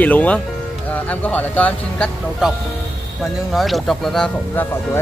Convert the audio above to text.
Gì luôn á. À, em có hỏi là cho em xin cách đầu trọc mà nhưng nói đầu trọc là ra khỏi chỗ.